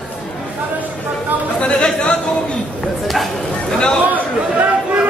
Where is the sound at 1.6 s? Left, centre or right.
Left.